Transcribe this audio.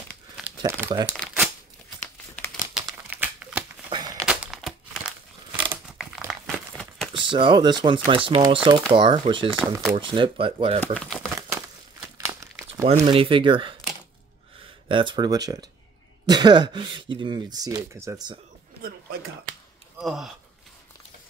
Technically. So, this one's my smallest so far, which is unfortunate, but whatever. It's one minifigure. That's pretty much it. You didn't need to see it, because that's a little, my god. Oh.